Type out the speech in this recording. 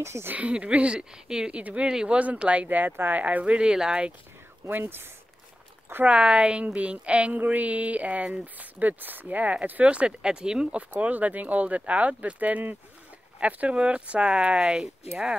It really wasn't like that. I really like went crying, being angry, but yeah, at first at him, of course, letting all that out, but then afterwards I